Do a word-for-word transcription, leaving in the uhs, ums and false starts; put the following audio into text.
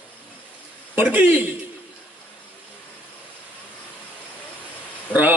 Pergi.